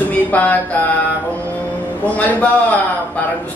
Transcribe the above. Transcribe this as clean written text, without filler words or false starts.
Sumipat, kung halimbawa parang gusto